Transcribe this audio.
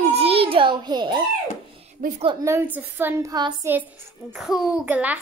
Doll here. We've got loads of fun passes and cool glass.